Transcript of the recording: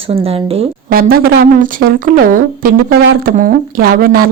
ఉందండి. 100 గ్రాముల చెరుకులో పిండి పదార్థము 54.